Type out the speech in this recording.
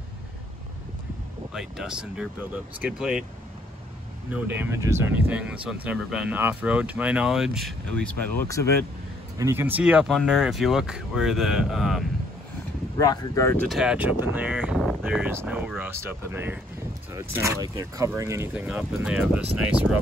Light dust and dirt buildup. Skid plate, no damages or anything. This one's never been off-road to my knowledge, at least by the looks of it. And you can see up under, if you look where the rocker guards attach up in there, there is no rust up in there. So it's not like they're covering anything up, and they have this nice rubber.